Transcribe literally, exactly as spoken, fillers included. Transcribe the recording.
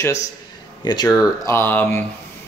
You got your um,